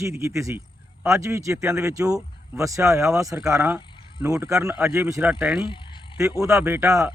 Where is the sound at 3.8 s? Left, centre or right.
Centre.